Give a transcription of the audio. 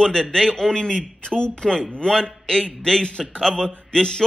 That they only need 2.18 days to cover this.